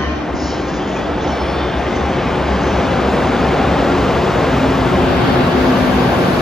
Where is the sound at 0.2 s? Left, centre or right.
Centre.